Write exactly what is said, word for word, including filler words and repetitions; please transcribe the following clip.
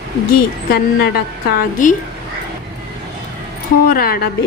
ಗಿ ಕನ್ನಡಕ್ಕಾಗಿ ಹೋರಾಡಬೇಕು.